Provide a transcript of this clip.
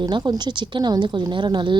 அப்படின்னா கொஞ்சம் சிக்கனை வந்து கொஞ்சம் நேரம் நல்லா.